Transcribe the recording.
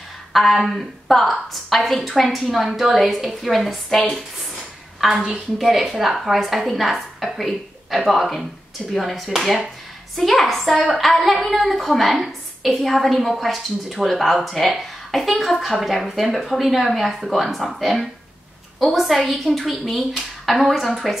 But I think $29 if you're in the States and you can get it for that price, I think that's a bargain, to be honest with you. So yeah, so let me know in the comments if you have any more questions at all about it. I think I've covered everything, but probably knowing me, I've forgotten something. Also, you can tweet me. I'm always on Twitter.